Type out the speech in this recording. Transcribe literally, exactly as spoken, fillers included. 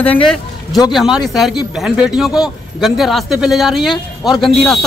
देंगे जो कि हमारी शहर की बहन बेटियों को गंदे रास्ते पे ले जा रही हैं और गंदी रास्ता।